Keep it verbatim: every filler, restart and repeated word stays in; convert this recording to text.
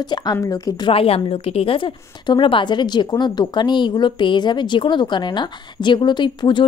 হচ্ছে আমলকি, ড্রাই আমলকি, ঠিক আছে? তোমরা বাজারে যে কোনো দোকানে এইগুলো পেয়ে যাবে, যে কোনো দোকানে না, যেগুলো তো এই পুজোর।